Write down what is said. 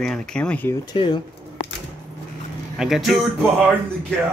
Behind the camera here too. I got Dude behind the camera.